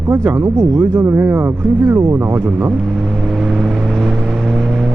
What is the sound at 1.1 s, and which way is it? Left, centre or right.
Speech, right.